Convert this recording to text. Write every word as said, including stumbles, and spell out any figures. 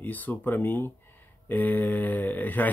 Isso para mim é, já.